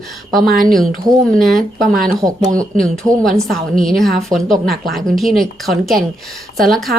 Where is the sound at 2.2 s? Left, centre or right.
Centre.